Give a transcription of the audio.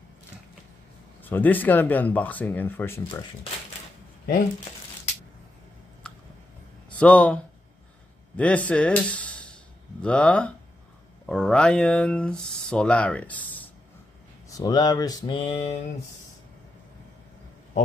So this is gonna be unboxing and first impression. Okay. So this is the Orion Solaris. Solaris means